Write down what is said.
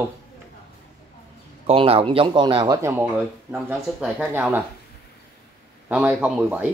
Con nào cũng giống con nào hết nha mọi người. Năm sản xuất này khác nhau nè. Năm 2017.